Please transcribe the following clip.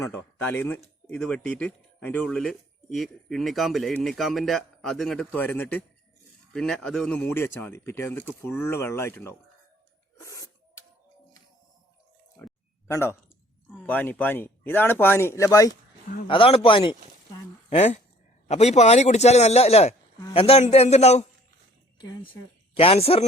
കേട്ടോ. തലേന്ന് ഇത് വെട്ടിയിട്ട് അതിന്റെ ഉള്ളിൽ ഈ ഇണ്ണിക്കാമ്പില്ലേ, ഇണ്ണിക്കാമ്പിന്റെ അത് ഇങ്ങോട്ട് തുരന്നിട്ട് പിന്നെ അത് ഒന്ന് മൂടി വെച്ചാൽ മതി. പിറ്റേന്നത്തേക്ക് ഫുള്ള് വെള്ളമായിട്ടുണ്ടാവും. കണ്ടോ, പാനി പാനി, ഇതാണ് പാനി ഇല്ലേ ബായ്? അതാണ് പാനി. അപ്പൊ ഈ പാനി കുടിച്ചാൽ നല്ല അല്ലേ, എന്താ എന്തുണ്ടാവും? ക്യാൻസറിന്.